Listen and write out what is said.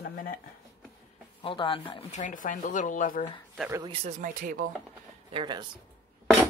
In a minute. Hold on, I'm trying to find the little lever that releases my table. There it is.